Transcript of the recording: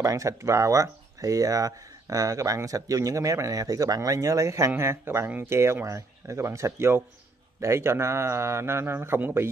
Các bạn xịt vào á thì các bạn xịt vô những cái mép này nè, thì các bạn nhớ lấy cái khăn ha, các bạn che ở ngoài để các bạn xịt vô để cho nó không có bị.